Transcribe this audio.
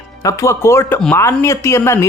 ಅಥವಾ ಕೋರ್ಟ್ ಮಾನ್ಯತೆಯನ್ನ.